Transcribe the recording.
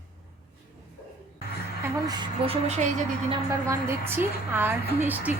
এখন বসে বসে এই যে দিদি নাম্বার 1 দেখছি আর মিষ্টি।